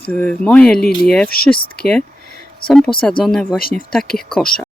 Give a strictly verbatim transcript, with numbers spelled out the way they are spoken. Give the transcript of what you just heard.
Moje lilie wszystkie są posadzone właśnie w takich koszach.